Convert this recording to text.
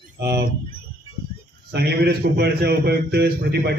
सांगली मिरज कुपवाडच्या उपायुक्त स्मृती पाटील.